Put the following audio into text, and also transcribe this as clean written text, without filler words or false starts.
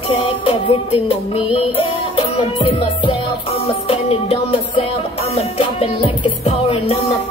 Check everything on me, yeah. I'ma tip myself, I'ma spend it on myself. I'ma drop it like it's pouring, I'ma.